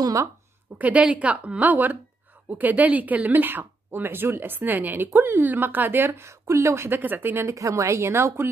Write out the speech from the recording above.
وكذلك ما ورد، وكذلك الملحة ومعجون الأسنان. يعني كل المقادير كل وحده كتعطينا نكهة معينة، وكل.